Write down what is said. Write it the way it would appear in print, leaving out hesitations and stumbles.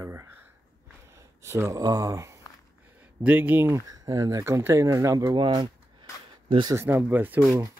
So digging and the container number one. This is number two.